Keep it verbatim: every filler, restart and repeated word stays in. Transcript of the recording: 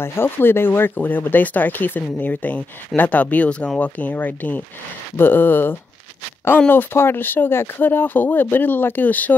Like, hopefully they work or whatever. But they start kissing and everything. And I thought Bill was gonna walk in right then. But, uh, I don't know if part of the show got cut off or what, but it looked like it was short.